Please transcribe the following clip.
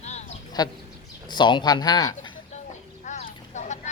ถ้า2,500